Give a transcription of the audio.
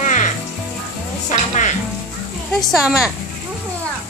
小马，为啥嘛？